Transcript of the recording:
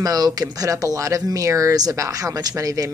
Smoke and put up a lot of mirrors about how much money they